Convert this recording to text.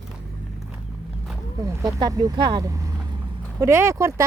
ก็ตัดยูคาเด้ โอ้เด้ คนตั